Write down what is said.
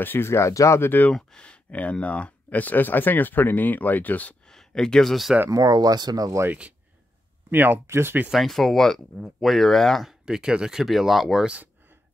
She's got a job to do, and I think it's pretty neat. Like, just it gives us that moral lesson of, like, you know, just be thankful where you're at, because it could be a lot worse.